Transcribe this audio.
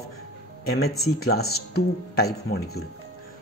MHC class 2 type molecule.